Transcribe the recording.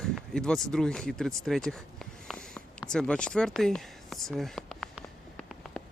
І 22, і 33. Це 24-й, це.